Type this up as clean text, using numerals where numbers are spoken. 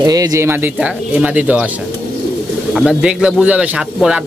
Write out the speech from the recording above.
এই যে এই মাদিটাও আসা, আপনার দেখলে বুঝাবে 7 পর 8।